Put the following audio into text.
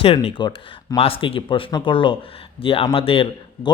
নিকট। মাছকে কি প্রশ্ন করলো যে আমাদের।